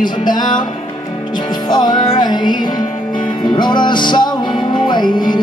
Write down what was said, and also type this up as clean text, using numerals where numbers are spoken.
Down just before rain, rode us all the way.